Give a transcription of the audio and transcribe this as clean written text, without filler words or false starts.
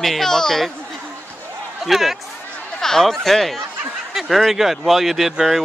Name, okay. You did. Okay. Very good. Well, you did very